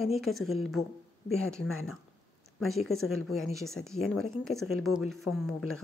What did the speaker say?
يعني كتغلبوا بهذا المعنى، ماشي كتغلبوا يعني جسديا، ولكن كتغلبوا بالفم.